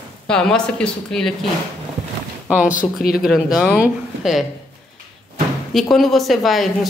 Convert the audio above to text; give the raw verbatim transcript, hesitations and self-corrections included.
Ó, mostra aqui o sucrilho aqui. Ó, um sucrilho grandão. É. E quando você vai no